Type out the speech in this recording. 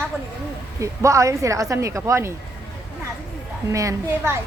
กว่านี้ก็มี บ่เอาจังซี่ล่ะเอาซ้ำนี่ก็พอนี่ หาที่นี่ แม่น เทไว้